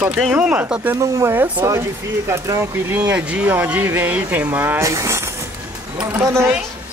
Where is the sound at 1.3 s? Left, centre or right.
Right.